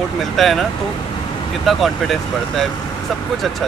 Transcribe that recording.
मिलता है ना तो कितना कॉन्फिडेंस बढ़ता है, सब कुछ अच्छा।